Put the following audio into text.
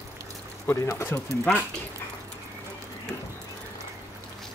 Buddy not tilting back.